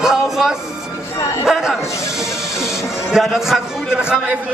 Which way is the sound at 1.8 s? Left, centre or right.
Left.